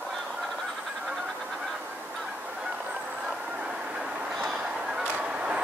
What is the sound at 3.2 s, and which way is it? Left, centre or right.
Vehicle, centre.